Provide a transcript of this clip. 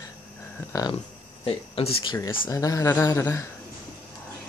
Hey, I'm just curious. Da, da, da, da, da.